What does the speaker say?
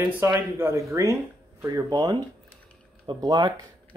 Inside you've got a green for your bond, a black